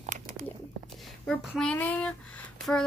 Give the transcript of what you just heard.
Yeah. We're planning for